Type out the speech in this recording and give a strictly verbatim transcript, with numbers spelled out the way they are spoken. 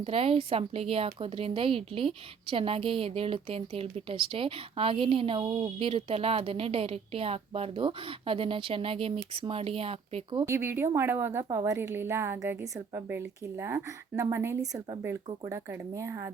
ನಂತರ ಸಂಪ್ಳಿಗೆ ಹಾಕೋದ್ರಿಂದ ಇಡ್ಲಿ ಚೆನ್ನಾಗಿ ಎದ್ದೇಳುತ್ತೆ ಅಂತ ಹೇಳ್ಬಿಟ್ಟಷ್ಟೇ. ಹಾಗೆಯೇ ನಾವು ಉಬ್ಬಿರುತ್ತಲ್ಲ, ಅದನ್ನೇ ಡೈರೆಕ್ಟಿ ಹಾಕಬಾರ್ದು, ಅದನ್ನು ಚೆನ್ನಾಗಿ ಮಿಕ್ಸ್ ಮಾಡಿ ಹಾಕಬೇಕು. ಈ ವಿಡಿಯೋ ಮಾಡುವಾಗ ಪವರ್ ಇರಲಿಲ್ಲ, ಹಾಗಾಗಿ ಸ್ವಲ್ಪ ಬೆಳಕಿಲ್ಲ. ನಮ್ಮ ಮನೇಲಿ ಸ್ವಲ್ಪ ಬೆಳಕು ಕೂಡ ಕಡಿಮೆ.